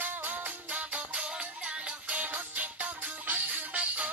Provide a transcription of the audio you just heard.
女の子。